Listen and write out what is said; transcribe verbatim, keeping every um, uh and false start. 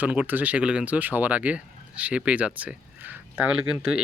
করতেছে সেগুলো কিন্তু সবার আগে সে পেয়ে যাচ্ছে। তাহলে কিন্তু।